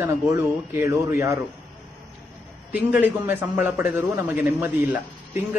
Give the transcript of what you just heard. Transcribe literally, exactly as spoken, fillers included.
ಗೋಳು ಕೇಳೋರು ಯಾರು? ತಿಂಗಳಿಗೊಮ್ಮೆ ಸಂಬಳ ಪಡೆದರೂ ನಮಗೆ ನೆಮ್ಮದಿ ಇಲ್ಲ. ತಿಂಗಳ.